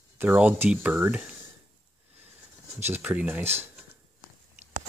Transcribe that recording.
They're all deep burred, which is pretty nice.